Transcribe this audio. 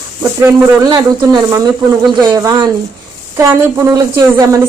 2-3 రోజులు అడుగుతున్నారు, మమ్మీ పునుగులు చేయవా అని. కానీ పునుగులకు చేద్దామని.